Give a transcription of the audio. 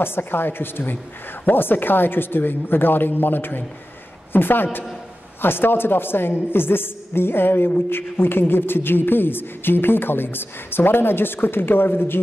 Are psychiatrists doing? What are psychiatrists doing regarding monitoring? In fact, I started off saying, is this the area which we can give to GPs, GP colleagues? So why don't I just quickly go over the